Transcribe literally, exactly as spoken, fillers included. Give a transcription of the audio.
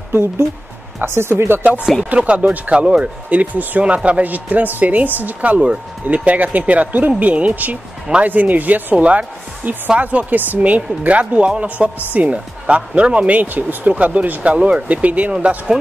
Tudo, assista o vídeo até o fim. O trocador de calor, ele funciona através de transferência de calor. Ele pega a temperatura ambiente mais energia solar e faz o aquecimento gradual na sua piscina, tá? Normalmente, os trocadores de calor, dependendo das condições